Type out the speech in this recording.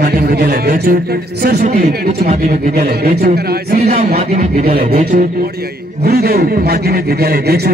माध्यमिक विद्यालय देचू, सरस्वती उच्च माध्यमिक विद्यालय देचू, श्रीराम माध्यमिक विद्यालय देचू, गुरुदेव माध्यमिक विद्यालय देचू।